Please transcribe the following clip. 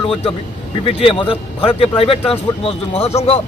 বিপিটিএম অর্থাৎ ভারতীয় private transport মজদুর মহাসংঘ।